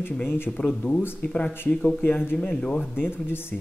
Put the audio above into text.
Produz e pratica o que há de melhor dentro de si.